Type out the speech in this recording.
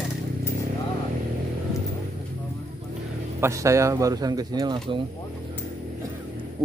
Pas saya barusan ke sini langsung.